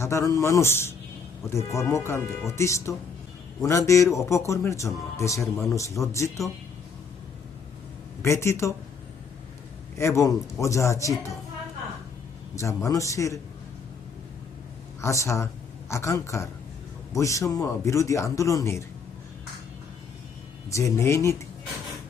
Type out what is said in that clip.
সাধারণ মানুষ ওদের কর্মকাণ্ডে অতিষ্ঠ। ওনাদের অপকর্মের জন্য দেশের মানুষ লজ্জিত, ব্যথিত এবং অযাচিত, যা মানুষের আশা আকাঙ্ক্ষার বৈষম্য বিরোধী আন্দোলনের যে ন্যায় নীতি।